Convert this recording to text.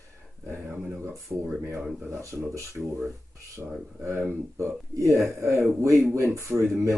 I mean, I've got four of my own, but that's another story. So, but yeah, we went through the mill.